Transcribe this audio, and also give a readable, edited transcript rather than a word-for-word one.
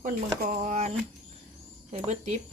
คนเบิ่งก่อน ใส่เบิดติ๊บ